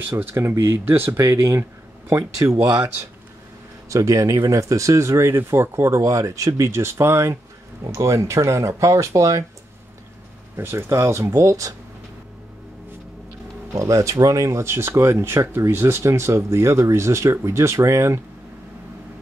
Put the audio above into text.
So it's going to be dissipating 0.2 watts. So again, even if this is rated for a quarter watt, it should be just fine. We'll go ahead and turn on our power supply. There's our 1,000 volts. While that's running, let's just go ahead and check the resistance of the other resistor we just ran.